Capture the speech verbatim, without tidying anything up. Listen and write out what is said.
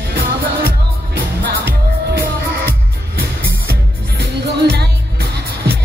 All alone on my own. Every single night.